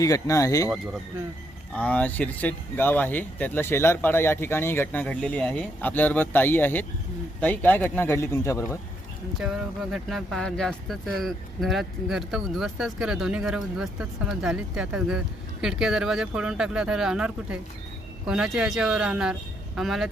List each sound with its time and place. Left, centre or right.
0.0 s speech: centre
1.7 s speech: centre
9.4 s speech: centre